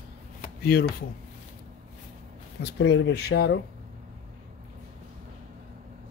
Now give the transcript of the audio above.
Beautiful. Let's put a little bit of shadow.